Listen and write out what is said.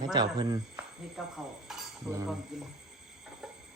เขาเจ้าเพิ่น เฮ็ดกับข้าวเปิดกล้องกิน